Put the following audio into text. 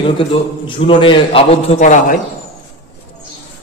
এগুলোকে ঝুলনে আবদ্ধ করা হয়।